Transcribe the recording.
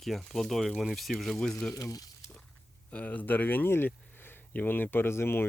Плодові, вони всі вже здерев'янілі і вони перезимують.